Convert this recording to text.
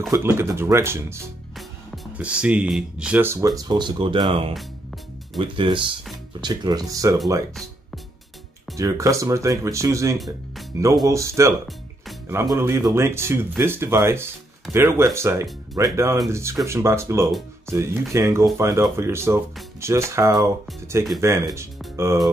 A quick look at the directions to see just what's supposed to go down with this particular set of lights. Dear customer, thank you for choosing Novostella. And I'm going to leave the link to this device, their website, right down in the description box below, so that you can go find out for yourself just how to take advantage of